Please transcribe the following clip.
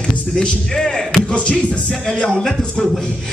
Destination. Yeah. Because Jesus said earlier on, let us go away.